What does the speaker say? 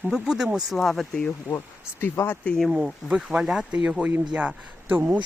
Ми будемо славити Його, співати Йому, вихваляти Його ім'я, тому